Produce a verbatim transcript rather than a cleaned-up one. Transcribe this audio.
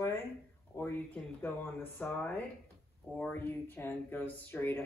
Way, or you can go on the side, or you can go straight